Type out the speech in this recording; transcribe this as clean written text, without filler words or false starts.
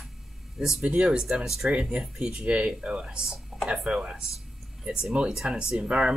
This video is demonstrating the FPGA OS, FOS. It's a multi-tenancy environment.